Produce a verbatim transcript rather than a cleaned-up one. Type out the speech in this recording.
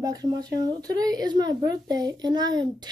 Back to my channel. Today is my birthday and I am